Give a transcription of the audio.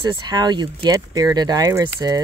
This is how you get bearded irises.